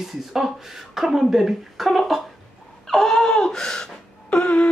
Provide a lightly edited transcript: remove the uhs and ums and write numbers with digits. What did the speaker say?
Oh, come on, baby. Come on. Oh, oh.